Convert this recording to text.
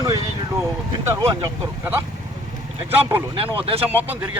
వీళ్ళు తింటారు అని చెప్తారు కదా. ఎగ్జాంపుల్, నేను దేశం మొత్తం తిరిగా.